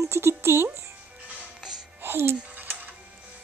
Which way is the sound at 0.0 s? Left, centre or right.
Right.